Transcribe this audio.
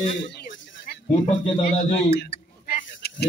दीपक के दादाजी।